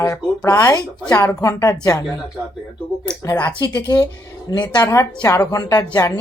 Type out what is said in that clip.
প্রায় 4 ঘন্টার জার্নি, রাঁচি থেকে নেতারহাট 4 ঘন্টার জার্নি।